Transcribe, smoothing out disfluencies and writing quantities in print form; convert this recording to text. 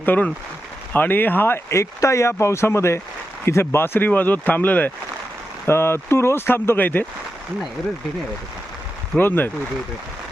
तरुण आणि हा एकटा या पावसामध्ये इथे बासरी वाजवत थांबलेला आहे. तू रोज थांबतो का इथे? नहीं, रोज भी नहीं रहते. रोज नाही? कोई भी रहता.